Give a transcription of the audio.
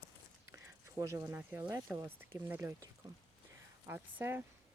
Схожа вона фіолетова з таким нальотиком. А це.